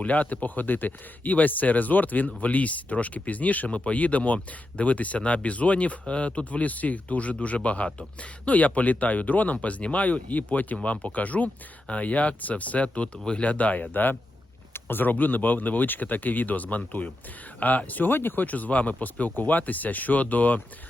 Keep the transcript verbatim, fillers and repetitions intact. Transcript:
Гуляти, походити. І весь цей резорт, він в лісі. Трошки пізніше ми поїдемо дивитися на бізонів. е, Тут в лісі їх дуже-дуже багато. Ну, я політаю дроном, познімаю і потім вам покажу, е, як це все тут виглядає. Да? Зроблю небо- невеличке таке відео, змонтую. А сьогодні хочу з вами поспілкуватися щодо